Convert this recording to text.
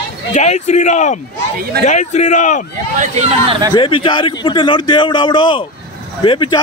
జై శ్రీరామ్, జై శ్రీరామ్. వ్యభిచారికి పుట్టినోడు దేవుడు అవడు. వ్యభిచారి.